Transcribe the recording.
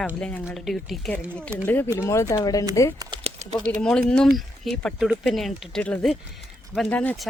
രാവിലെ ഞങ്ങളുടെ ഡ്യൂട്ടിക്ക് ഇറങ്ങിയിട്ടുണ്ട്. ഫിലിമോൾ അവിടെ ഉണ്ട്. അപ്പോൾ ഫിലിമോൾ ഇന്നും ഈ പട്ടുടുപ്പ് തന്നെയാണ് ഇട്ടിട്ടുള്ളത്. അപ്പോൾ എന്താണെന്ന് വെച്ചാൽ